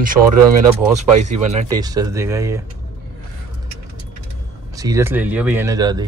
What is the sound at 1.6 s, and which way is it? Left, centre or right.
Speech, centre.